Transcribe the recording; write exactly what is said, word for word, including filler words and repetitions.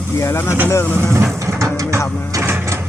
เกียร์แล้วน่าจะเลิกแล้วนะน่าจะไม่ทำนะ